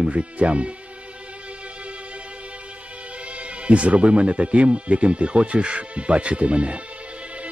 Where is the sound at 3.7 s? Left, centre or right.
Right.